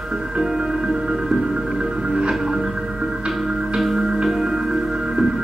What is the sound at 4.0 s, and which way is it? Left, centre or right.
Music, centre.